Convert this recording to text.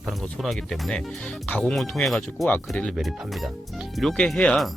거 선호하기 때문에 가공을 통해 가지고 아크릴을 매립합니다. 이렇게 해야